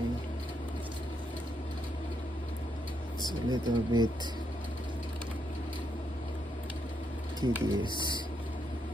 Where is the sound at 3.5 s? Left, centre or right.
Centre.